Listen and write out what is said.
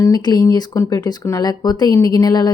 అన్ని క్లీన్ చేసుకొని పెట్టేసుకున్నా. లేకపోతే ఇన్ని గిన్నెలలో.